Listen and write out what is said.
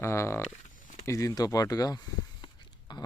దీంతో పాటుగా.